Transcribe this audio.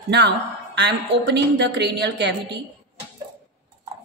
Now I am opening the cranial cavity.